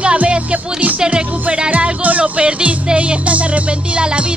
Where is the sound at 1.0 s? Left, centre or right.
Right.